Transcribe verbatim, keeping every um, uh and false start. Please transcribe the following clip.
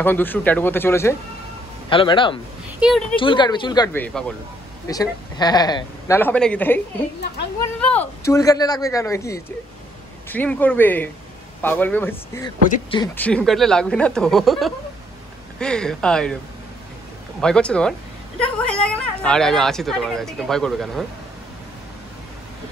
এখন দুষ্টু ট্যাটু করতে চলেছে। হ্যালো ম্যাডাম, চুল কাটবে, চুল কাটবে পাগল। হ্যাঁ হ্যাঁ, নাহলে হবে নাকি তাই? চুল কাটলে লাগবে কেন? কি ট্রিম করবে পাগল মেয়ে বলছি, ট্রিম কাটলে লাগবে না তো? আরে ভয় করছে তোমার? আরে আমি আছি তো তোমার কাছে, তুমি ভয় করবে কেন? হ্যাঁ।